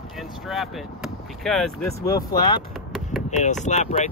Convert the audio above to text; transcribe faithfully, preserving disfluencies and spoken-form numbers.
And strap it, because this will flap and it'll slap right.